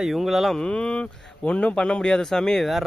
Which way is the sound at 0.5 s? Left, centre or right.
Centre.